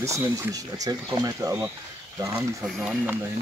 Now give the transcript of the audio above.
Wissen, wenn ich nicht erzählt bekommen hätte, aber da haben die Fasanen dann dahin.